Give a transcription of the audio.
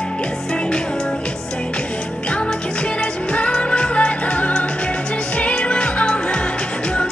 Yes, I know, yes, I do. 까맣게 칠해진 맘을 light up. 내 진심을 unlock.